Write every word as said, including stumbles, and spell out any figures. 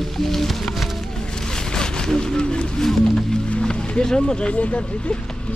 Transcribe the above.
Bisa mo sa ini kan situ.